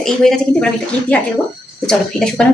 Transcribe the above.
এই হয়ে গেছে কিন্তু, এবার আমি একটা ক্লিপ দিয়ে আটকে দেবো। তো চলো এটা শুকানো।